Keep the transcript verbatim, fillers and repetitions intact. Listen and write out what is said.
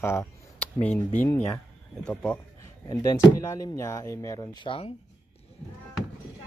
Main beam niya. Ito po. And then sa ilalim niya ay meron siyang